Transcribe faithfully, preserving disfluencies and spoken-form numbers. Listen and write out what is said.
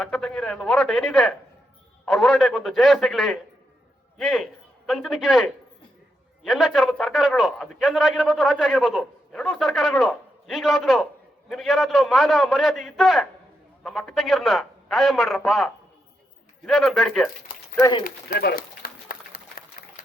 ಅಕ್ಕ ತಂಗಿರ ಹೋರಾಟ ಏನಿದೆ, ಅವ್ರ ಹೋರಾಟಕ್ಕೆ ಒಂದು ಜಯ ಸಿಗ್ಲಿ. ಈ ಕಂಚಿನ ಕಿವಿ M H R ಸರ್ಕಾರಗಳು, ಅದು ಕೇಂದ್ರ ಆಗಿರ್ಬೋದು, ರಾಜ್ಯ ಆಗಿರ್ಬೋದು, ಎರಡೂ ಸರ್ಕಾರಗಳು ಈಗಲಾದ್ರೂ ನಿಮ್ಗೇನಾದ್ರೂ ಮಾನ ಮರ್ಯಾದೆ ಇದ್ರೆ ನಮ್ಮ ಅಕ್ಕ ತಂಗಿಯರನ್ನ ಕಾಯಂ ಮಾಡ್ರಪ್ಪ. ಇದೇ ನನ್ನ ಬೇಡಿಕೆ. ಜೈ ಹಿಂದ್, ಜೈ ಭಾರತ್.